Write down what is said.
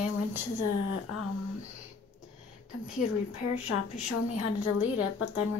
I went to the computer repair shop. He showed me how to delete it, but then when